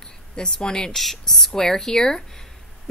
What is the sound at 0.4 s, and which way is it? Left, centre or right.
Speech, left.